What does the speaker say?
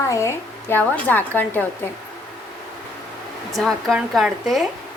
आहे, यावर झाकण ठेवते. झाकण काढते.